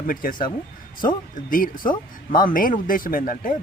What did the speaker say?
Submit చేశాము. So మా main ఉద్దేశం ఏంటంటే